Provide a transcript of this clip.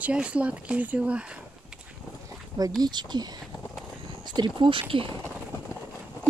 Чай сладкий взяла, водички, стряпушки.